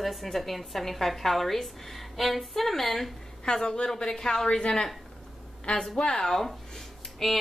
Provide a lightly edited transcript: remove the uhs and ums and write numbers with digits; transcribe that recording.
This ends up being 75 calories. And cinnamon has a little bit of calories in it as well.